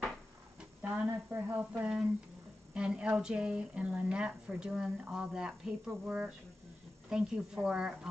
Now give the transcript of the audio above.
Donna for helping, and LJ and Lynette for doing all that paperwork. Thank you for